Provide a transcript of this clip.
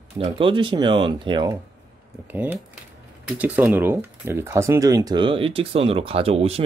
그냥 껴주시면 돼요. 이렇게 일직선으로 여기 가슴 조인트 일직선으로 가져오시면.